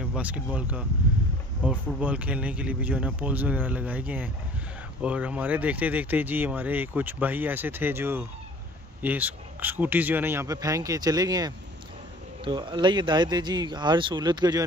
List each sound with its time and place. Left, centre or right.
0.0 s speech: centre